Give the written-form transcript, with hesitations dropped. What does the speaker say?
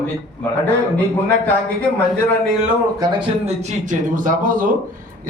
అంటే నీకున్న ట్యాంక్కి మంజీరా నీళ్ళు కనెక్షన్ తెచ్చి ఇచ్చేది. ఇప్పుడు సపోజ్.